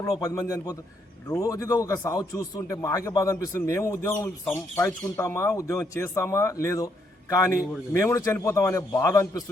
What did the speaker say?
10 మంది చనిపోతారు. రోజుగా ఒక సావు చూస్తుంటే మాకే బాధ అనిపిస్తుంది. మేము ఉద్యోగం సంపాదించుకుంటామా, ఉద్యోగం చేస్తామా లేదో, కానీ మేము కూడా చనిపోతామనే బాధ అనిపిస్తుంది.